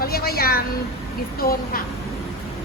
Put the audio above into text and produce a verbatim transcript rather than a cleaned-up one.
เขาเรียกว่ายาง Bridgestone ค่ะ